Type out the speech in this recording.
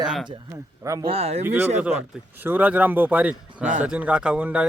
रामभाऊ जिंकल्यावर कसं वाटतंय? शिवराज रामभाऊ पारीख, सचिन काका उंडाळे.